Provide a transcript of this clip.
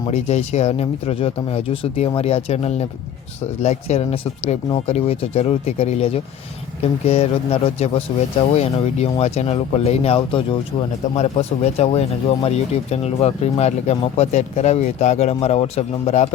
મળી જાય છે. અને મિત્રો, જો તમે હજુ સુધી અમારી આ ચેનલને લાઇક, શેર અને સબસ્ક્રાઈબ ન કરી હોય તો જરૂરથી કરી લેજો, કેમ કે રોજના રોજ જે પશુ વેચાવ હોય એનો વિડીયો હું આ ચેનલ ઉપર લઈને આવતો જ હોઉં છું. અને તમારે પશુ વેચાવ હોય અને જો અમારી યુટ્યુબ ચેનલ ઉપર ફ્રીમાં એટલે કે મફત એડ કરાવી હોય તો આગળ અમારા વોટ્સઅપ નંબર આપે.